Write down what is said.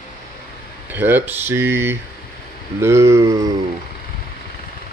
Pepsi Blue.